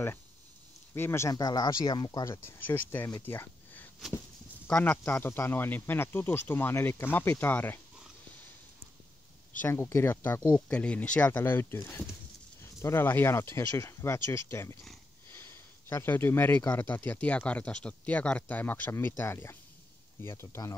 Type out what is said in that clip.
Viimeisen päällä asianmukaiset systeemit ja kannattaa mennä tutustumaan, eli Mapitare. Sen kun kirjoittaa Googleiin, niin sieltä löytyy todella hienot ja hyvät systeemit. Sieltä löytyy merikartat ja tiekartastot. Tiekartta ei maksa mitään. Ja.